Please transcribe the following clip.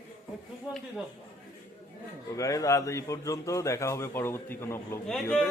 তো গাইজ, আজ এই পর্যন্ত, দেখা হবে পরবর্তী কোনো ব্লগ ভিডিওতে।